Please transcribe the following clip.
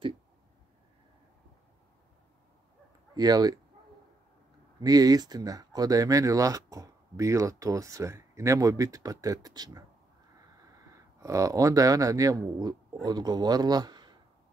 Jeli nije istina, ko da je meni lako bilo to sve i nemoj biti patetična. Onda je ona njemu odgovorila.